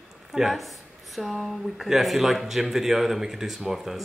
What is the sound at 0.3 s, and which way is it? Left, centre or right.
Speech, centre.